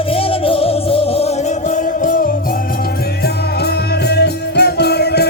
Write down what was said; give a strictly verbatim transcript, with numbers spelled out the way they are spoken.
વેલનો સોણ.